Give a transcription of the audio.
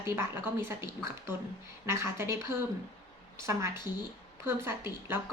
ฏิบัติแล้วก็มีสติอยู่กับตนนะคะ จะได้เพิ่มสมาธิ เพิ่มสติแล้วก็